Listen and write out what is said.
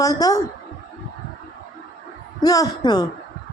বলতো? কি অস্ত্র?